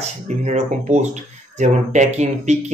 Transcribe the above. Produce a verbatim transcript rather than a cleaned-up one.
বিভিন্ন রকম পোস্ট যেমন প্যাকিং, পিকিং।